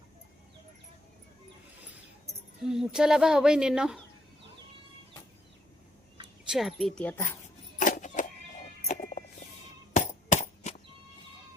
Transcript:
चला भाऊ बहिणींनो, चहा पिते आता.